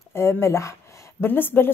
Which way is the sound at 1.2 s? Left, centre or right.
Left.